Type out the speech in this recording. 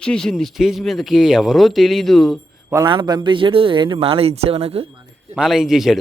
వచ్చేసింది స్టేజ్ మీదకి, ఎవరో తెలీదు. వాళ్ళ నాన్న పంపేశాడు. ఏంటి మాల ఇచ్చావా నాకు? మాల ఏం చేశాడు.